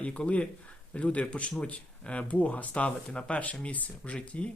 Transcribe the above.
І коли люди почнуть Бога ставити на перше місце в житті,